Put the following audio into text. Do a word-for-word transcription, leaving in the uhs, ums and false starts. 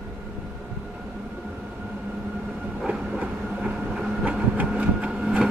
(no speech)